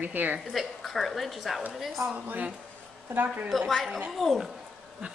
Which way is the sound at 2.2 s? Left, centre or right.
Right.